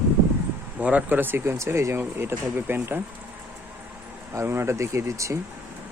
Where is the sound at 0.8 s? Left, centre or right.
Centre.